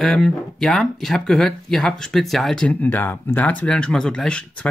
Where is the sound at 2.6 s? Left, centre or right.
Left.